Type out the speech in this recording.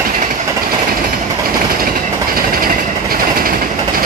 (no speech)